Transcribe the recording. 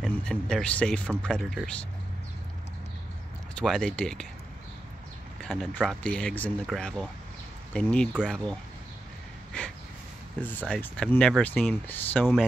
And they're safe from predators. That's why they dig. Kind of drop the eggs in the gravel. They need gravel. I've never seen so many.